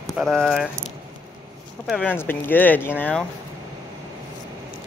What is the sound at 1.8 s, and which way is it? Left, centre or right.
Speech, centre.